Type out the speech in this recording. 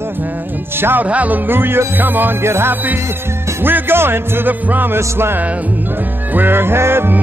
Hand. Shout hallelujah, come on, get happy. We're going to the promised land. We're heading.